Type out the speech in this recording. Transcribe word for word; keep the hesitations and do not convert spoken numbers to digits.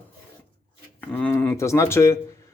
Mm, To znaczy,